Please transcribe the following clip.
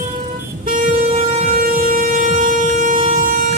(no speech)